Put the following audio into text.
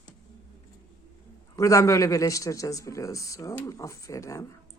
Buradan böyle birleştireceğiz biliyorsun. Aferin.